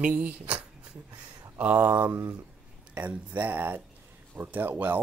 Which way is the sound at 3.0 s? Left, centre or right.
Right.